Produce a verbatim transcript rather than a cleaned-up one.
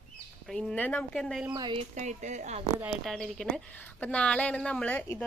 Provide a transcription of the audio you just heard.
ഇന്ന് നമുക്ക് എന്തായാലും മഴയൊക്കെ ആയിട്ട് ആകെ ഇതായിട്ടാണ് ഇരിക്കുന്നത്. അപ്പം നാളെയാണ് നമ്മൾ ഇത്.